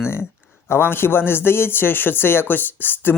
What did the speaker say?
А вам хіба не здається, що це якось стимулює?